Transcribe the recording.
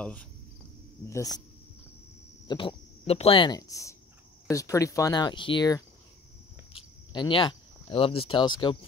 Of the planets. It was pretty fun out here. And yeah, I love this telescope.